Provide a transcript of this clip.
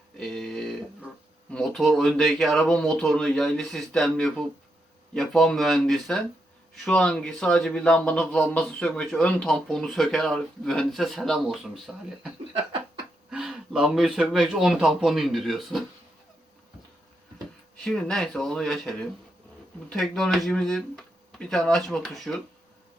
Motor, öndeki araba motorunu yaylı sistemli yapan mühendisten şu anki sadece bir lambanın lambasını sökmek için ön tamponu söken mühendise selam olsun misali. Lambayı sökmek için ön tamponu indiriyorsun. Şimdi neyse, onu geçelim. Bu teknolojimizin bir tane açma tuşu.